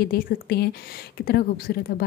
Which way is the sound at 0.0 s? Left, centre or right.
Left.